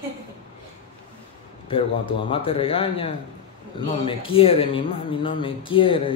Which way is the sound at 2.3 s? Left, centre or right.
Centre.